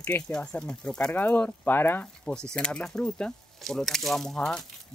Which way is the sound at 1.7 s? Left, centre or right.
Left.